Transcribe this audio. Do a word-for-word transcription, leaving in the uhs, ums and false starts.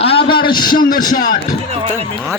আবার সুন্দর শট। কোথায় মার।